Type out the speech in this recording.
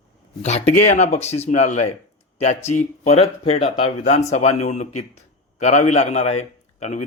घाटगे यांना बक्षीस मिळालेलं आहे, त्याची परतफेड आता विधानसभा निवडणुकीत करावी लागणार आहे, कारण.